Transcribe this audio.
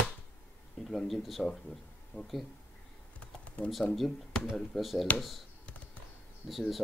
It will unzip the software. Okay, once unzipped, you have to press ls. This is the